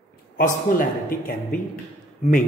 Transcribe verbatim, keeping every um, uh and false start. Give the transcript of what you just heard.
Osmolarity can be maintained.